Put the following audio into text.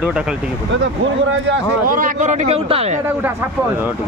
ଖାଲି ଟିକେ। ଆଗର ଟିକେ ଉଠା। ସାପ।